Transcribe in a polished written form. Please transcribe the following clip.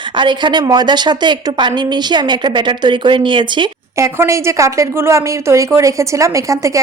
আর এখানে ময়দার সাথে একটু পানি মিশিয়ে আমি একটা ব্যাটার তৈরি করে নিয়েছি। এখন এই যে কাটলেটগুলো আমি তৈরি করে রেখেছিলাম, এখান থেকে।